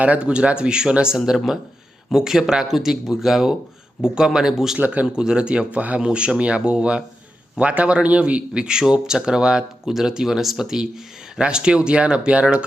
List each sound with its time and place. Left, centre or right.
0.0 s speech: right; by 4.8 s centre
4.8 s speech: right
5.0 s speech: centre